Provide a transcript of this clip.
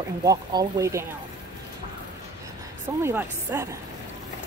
And walk all the way down. It's only like 7.